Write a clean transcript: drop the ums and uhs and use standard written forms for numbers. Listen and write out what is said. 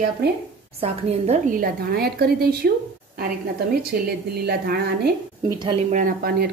આપણે શાકની અંદર લીલા ધાણા એડ કરી દઈશું. આ રીતના તમે છેલ્લે લીલા ધાણા અને મીઠા લીમડાના પાન એડ.